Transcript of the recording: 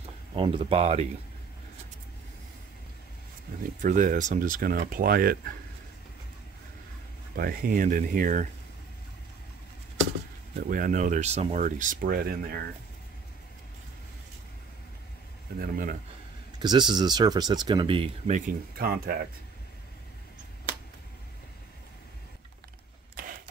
onto the body. I think for this, I'm just going to apply it by hand in here. That way I know there's some already spread in there. And then I'm going to, because this is the surface that's going to be making contact.